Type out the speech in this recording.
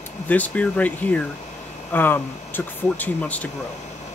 This beard right here took 14 months to grow.